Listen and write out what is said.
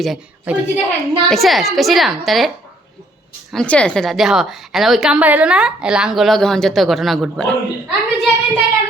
যায় ওই দেখছিস, কইছিলাম তারে। আচ্ছা সেটা দেহ এলা ওই কামবার এলো না, এলা আঙ্গ লগে হন যত ঘটনা ঘটবে। আমি যাবেন।